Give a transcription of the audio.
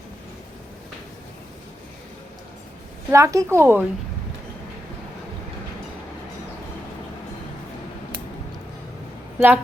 Lucky কই? Lucky.